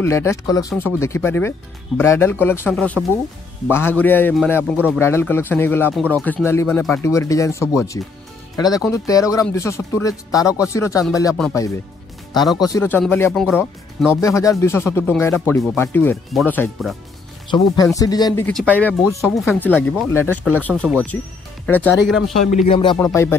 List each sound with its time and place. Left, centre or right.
0.0 s speech: centre
12.6 s speech: centre
22.5 s speech: left